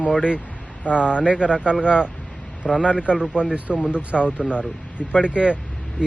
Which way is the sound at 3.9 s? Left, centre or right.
Right.